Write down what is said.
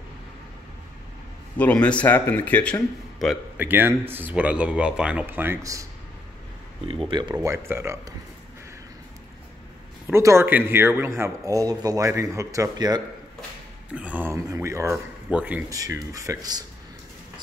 Little mishap in the kitchen, but again, this is what I love about vinyl planks. We will be able to wipe that up. A little dark in here. We don't have all of the lighting hooked up yet, and we are working to fix